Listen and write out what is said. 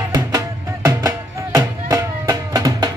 (no speech)